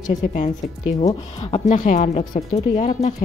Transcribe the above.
अच्छे से पहन सकते हो, अपना ख्याल रख सकते हो। तो यार अपना।